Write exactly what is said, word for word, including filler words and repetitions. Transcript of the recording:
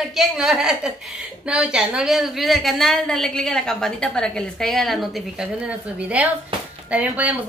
¿Quién no? No, ya no olviden suscribirse al canal, darle click a la campanita para que les caiga la notificación de nuestros videos. También pueden buscar.